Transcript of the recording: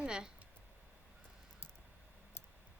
Mi?